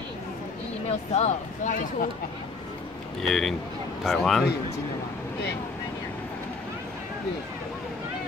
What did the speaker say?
也没有12，12还没出。 Here in Taiwan. 对。